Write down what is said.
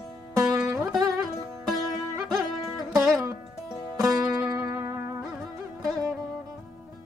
(no speech)